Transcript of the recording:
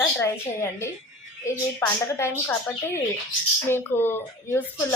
Try చేయండి. ఇది పండగ టైం కాబట్టి మీకు యూస్ఫుల్.